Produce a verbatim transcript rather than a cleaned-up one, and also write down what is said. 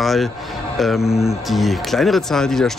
Ähm, die kleinere Zahl, die da steht,